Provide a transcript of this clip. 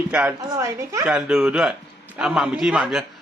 การ อร่อยไหมคะ การดูด้วยเอาหม่ำอีกที่หม่ำเยอะ